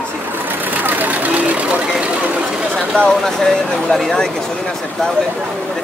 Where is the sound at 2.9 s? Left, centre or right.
Centre.